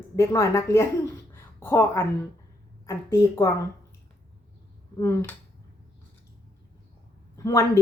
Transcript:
เด็กน้อยนักเรียน เคาะอันตีกลอง ม่วนดี